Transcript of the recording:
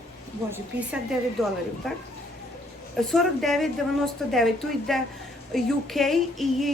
Боже, 59 доларів, так? 49,99. Тут йде UK і є.